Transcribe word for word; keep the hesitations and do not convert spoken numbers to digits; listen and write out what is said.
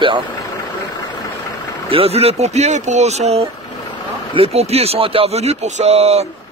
Hein. Il a vu les pompiers pour son... Les pompiers sont intervenus pour sa...